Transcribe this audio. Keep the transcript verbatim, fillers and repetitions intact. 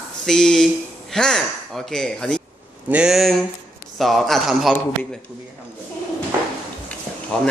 สี่ห้าโอเคคราวนี้หนึ่งสองอ่ะทำพร้อมครูบิ๊กเลยครูบิ๊กทำเลย พร้อมนะ